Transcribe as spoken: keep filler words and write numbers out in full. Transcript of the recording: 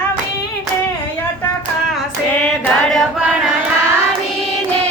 આવીને અટકાશે. ગડપણ આવીને.